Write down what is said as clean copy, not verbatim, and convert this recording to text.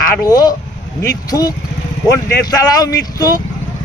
আর ও মিথ্যুক, ওর নেতারাও মিথ্যুক।